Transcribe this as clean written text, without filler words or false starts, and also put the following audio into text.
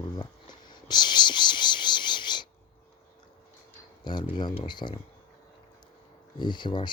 Burada. Pis, pis, pis, pis, pis, pis, pis. Değerli can dostlarım. İyi ki varsınız.